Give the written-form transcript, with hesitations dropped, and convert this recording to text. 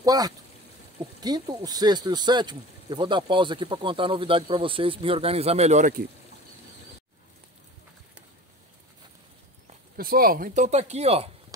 Quarto, o quinto, o sexto e o sétimo. Eu vou dar pausa aqui para contar a novidade para vocês, me organizar melhor aqui. Pessoal, então tá aqui, ó.